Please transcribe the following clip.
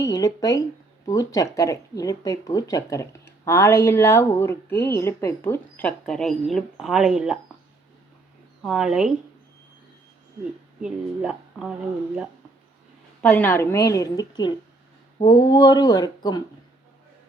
இலுப்பை பூ சர்க்கரை, இலுப்பை பூ சர்க்கரை. ஆலையில்லா ஊருக்கு இலுப்பை பூ சர்க்கரை. ஆலையில்லா, ஆலை இல்லா, ஆலையில்லா. 16 மேலிருந்து கீழ். ஒவ்வொருவருக்கும்.